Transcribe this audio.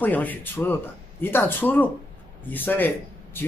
不允许出入的。一旦出入，以色列。